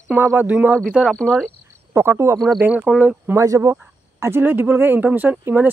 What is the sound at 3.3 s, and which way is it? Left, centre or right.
Speech, right.